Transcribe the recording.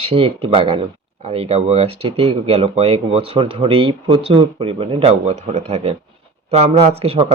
একটি বাগানে। আর এই ডাউয়া গাছটিতে গেল কয়েক বছর ধরেই প্রচুর পরিমাণে ডাউয়া ধরে থাকে। তো আমরা আজকে সকাল।